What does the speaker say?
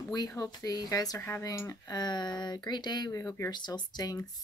We hope that you guys are having a great day. We hope you're still staying